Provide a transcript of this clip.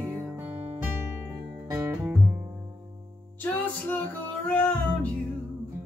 Just look around you.